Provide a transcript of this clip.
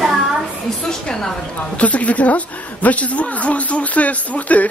I suszkę nawet mam. To jest taki wielki. Weźcie z dwóch tych.